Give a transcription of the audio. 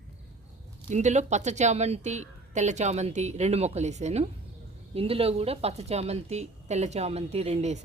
ఇందులో పచ్చ చామంతి, తెల్ల చామంతి రెండు మొక్కలు వేసాను. ఇందులో కూడా పచ్చ చామంతి, తెల్ల చామంతి రెండు వేసాను.